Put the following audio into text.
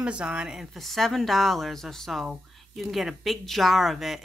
Amazon, and for $7 or so, you can get a big jar of it.